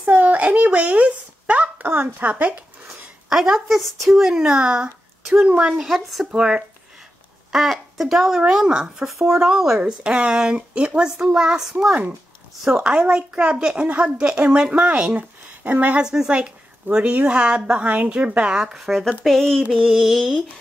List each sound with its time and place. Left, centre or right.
0.0 s a sound: right
1.9 s a woman's voice: right
2.9 s a sound: centre
4.1 s speech: centre
5.8 s a woman's voice: centre; by 16.0 s right
16.0 s a woman's voice: centre
18.6 s a woman's voice: centre